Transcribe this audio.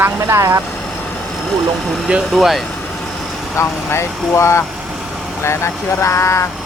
ลังไม่ได้ครับ ลงทุนเยอะด้วย ต้องไหนกลัว อะไรนะเชื้อรา